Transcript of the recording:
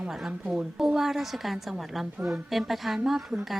งหวัดลำพูน ผู้ว่าราชการจังหวัดลำพูน เป็นประธานมอบทุนการ